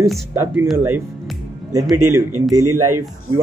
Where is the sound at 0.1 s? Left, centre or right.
Centre.